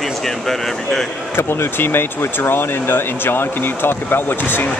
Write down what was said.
Team's getting better every day. A couple new teammates with Jerron and John. Can you talk about what you've seen with